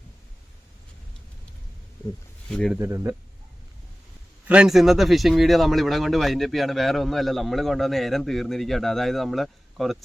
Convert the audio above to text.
ഇത് എടുത്തിട്ടുണ്ട്. ഫ്രണ്ട്സ്, ഇന്നത്തെ ഫിഷിംഗ് വീഡിയോ നമ്മൾ ഇവിടെ കൊണ്ട് വൈൻഡപ്പ് ചെയ്യാണ്. വേറെ ഒന്നുമല്ല, നമ്മൾ കൊണ്ടുവന്ന ഏരം തീർന്നിരിക്കുകയാണ്. അതായത് നമ്മൾ കുറച്ച്